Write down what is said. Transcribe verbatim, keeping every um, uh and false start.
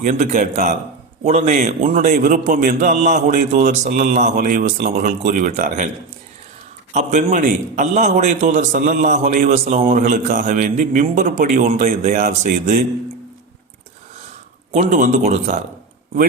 என்று கேட்டார். உடனே உன்னுடைய விருப்பம் என்று அல்லாஹுடைய தூதர் ஸல்லல்லாஹு அலைஹி வஸல்லம் அவர்கள் கூறிவிட்டார்கள். அப்பெண்மணி அல்லாஹுடைய தூதர் ஸல்லல்லாஹு அலைஹி வஸல்லம் அவர்களுக்காக வேண்டி மிம்பர் படி ஒன்றை தயார் செய்து கொண்டு வந்து கொடுத்தார்.